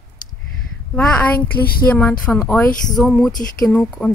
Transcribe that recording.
War eigentlich jemand von euch so mutig genug und